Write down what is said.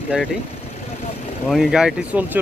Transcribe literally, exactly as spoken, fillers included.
গাড়িটি, এবং এই গাড়িটি চলছে।